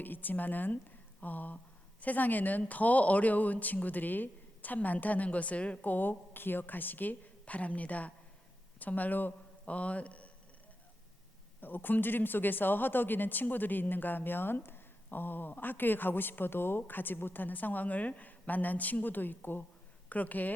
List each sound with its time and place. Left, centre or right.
0.0 s a woman's voice: left
5.8 s a woman's voice: left
9.6 s a woman's voice: left
11.6 s a woman's voice: left
20.1 s speech: left